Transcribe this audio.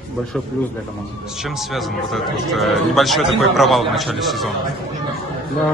Большой плюс для команды. С чем связан вот этот вот небольшой такой провал в начале сезона? Да.